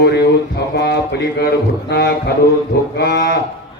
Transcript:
येऊन थांबा. पलीकड घुटना, खालून धोका.